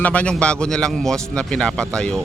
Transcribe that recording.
Naman yung bago nilang mosque na pinapatayo.